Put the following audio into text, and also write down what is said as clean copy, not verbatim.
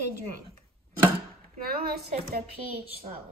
Drink. Now let's set the pH level.